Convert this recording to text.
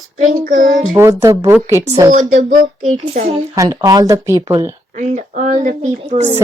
Sprinkled both the book itself both the book itself and all the people, and all the people.